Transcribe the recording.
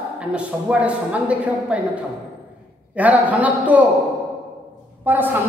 ଆମେ ସବୁଆଡ଼େ ସମାନ ଦେଖିବାକୁ ପାଇନଥାଉ। ଏହାର ଘନତ୍ୱ।